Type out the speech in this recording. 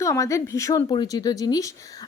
আমাদের ভীষণ পরিচিত জিনিস।